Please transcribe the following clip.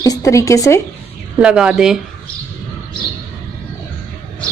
इस तरीके से लगा दें।